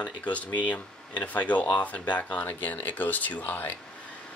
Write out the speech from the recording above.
It goes to medium, and if I go off and back on again, it goes too high.